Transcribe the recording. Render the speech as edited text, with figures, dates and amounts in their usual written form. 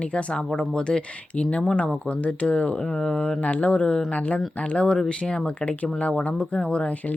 சாப்பிடும்போது இன்னமும் நமக்கு வந்துட்டு நல்ல ஒரு விஷயம் நமக்கு கிடைக்கும்ல. உடம்புக்கும் ஒரு.